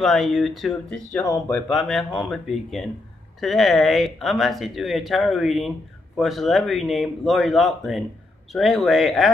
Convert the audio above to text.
On YouTube, this is your homeboy, Batman Homer speaking. Today, I'm actually doing a tarot reading for a celebrity named Lori Loughlin. So anyway, I